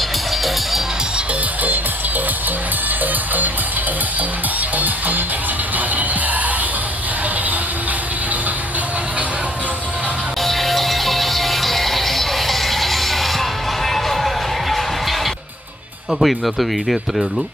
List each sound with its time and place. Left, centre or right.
4.8 s music: right
10.4 s music: centre
16.2 s speech: centre